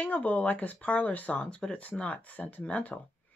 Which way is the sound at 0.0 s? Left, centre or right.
Left.